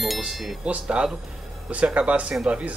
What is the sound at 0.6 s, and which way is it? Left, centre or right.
Speech, right.